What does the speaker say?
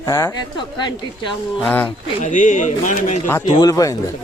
తొక్క అంటించాము. అది తూలిపోయింది.